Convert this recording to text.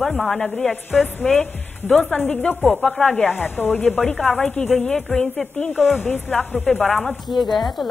Mahanagari express में दो संदिग्धों को पकड़ा गया है। तो ये बड़ी कार्रवाई की गई है। ट्रेन से 3 करोड़ 20 लाख रुपए बरामद किए गए हैं। तो।